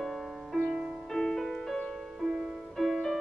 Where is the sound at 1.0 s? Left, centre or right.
Centre.